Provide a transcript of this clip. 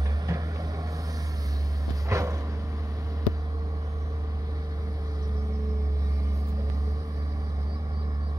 (no speech)